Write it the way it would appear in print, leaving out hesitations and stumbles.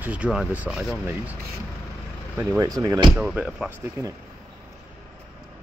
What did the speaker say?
Just driver's side on these. Anyway, it's only going to show a bit of plastic, isn't it?